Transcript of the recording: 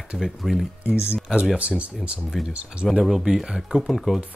Activate really easy, as we have seen in some videos as well. There will be a coupon code.